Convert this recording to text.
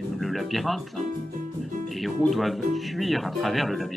Le labyrinthe. Les héros doivent fuir à travers le labyrinthe.